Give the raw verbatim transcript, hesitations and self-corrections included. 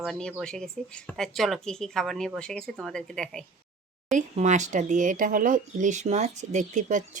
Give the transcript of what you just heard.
খাবার নিয়ে বসে গেছি। তাই চলো কী কী খাবার নিয়ে বসে গেছি তোমাদেরকে দেখাই। মাছটা দিয়ে, এটা হলো ইলিশ মাছ, দেখতে পাচ্ছ।